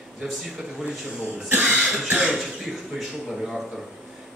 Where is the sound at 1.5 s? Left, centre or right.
Right.